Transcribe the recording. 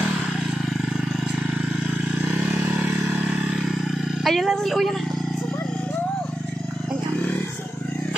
Ay, la, uya na. Ay,